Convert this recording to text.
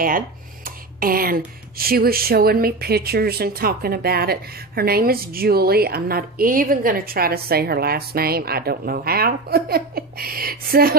And she was showing me pictures and talking about it. Her name is Julie. I'm not even going to try to say her last name. I don't know how. So.